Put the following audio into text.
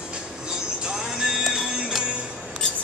Lontane ombre.